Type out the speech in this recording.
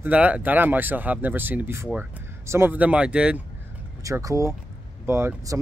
That I myself have never seen it before. Some of them I did, which are cool, but some